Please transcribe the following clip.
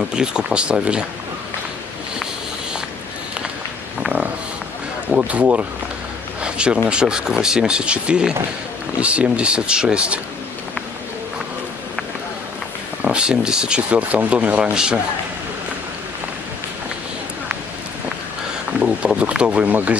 Плитку поставили. Вот двор Чернышевского 74 и 76. В 74-м доме раньше был продуктовый магазин.